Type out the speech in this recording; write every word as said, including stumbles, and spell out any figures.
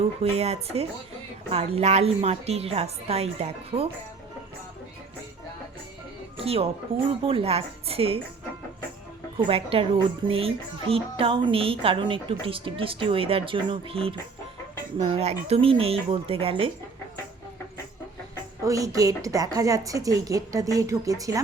হয়ে আছে। আর লাল মাটির রাস্তায় দেখো কি অপূর্ব লাগছে। খুব একটা রোদ নেই, ভিড়টাও নেই, কারণ একটু বৃষ্টি বৃষ্টি ওয়েদার জন্য ভিড় একদমই নেই বলতে গেলে। ওই গেট দেখা যাচ্ছে, যেই গেটটা দিয়ে ঢুকেছিলাম।